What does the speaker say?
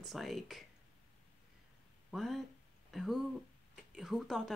It's like, what? Who thought that?